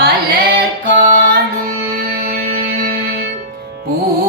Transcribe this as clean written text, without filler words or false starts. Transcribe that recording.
பலர் காணும்.